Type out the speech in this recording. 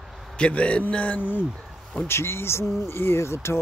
Gewinnen und schießen ihre Tore.